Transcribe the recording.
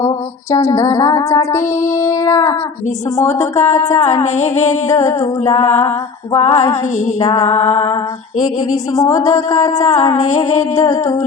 चंदनाचा टिळा, 20 मोदकाचा नैवेद्य तुला वाहिला. 21 मोदकाचा नैवेद्य तुला.